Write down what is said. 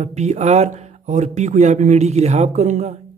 PR और P को यहाँ पे मैं D के लिए हाफ करूँगा।